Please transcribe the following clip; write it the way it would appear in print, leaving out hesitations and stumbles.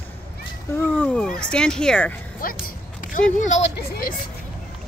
Ooh, stand here. What? Stand here. I don't know what this is.